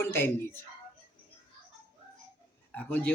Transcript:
Time নিয়েছে। এখন যে।